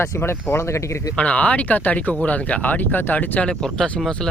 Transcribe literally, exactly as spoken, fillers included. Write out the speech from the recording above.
புரட்டாசி மழை பொழந்து கட்டிக்கிருக்கு. ஆனால் ஆடி காற்று அடிக்கக்கூடாதுங்க. ஆடி காற்று அடித்தாலே புரட்டாசி மாதத்தில்.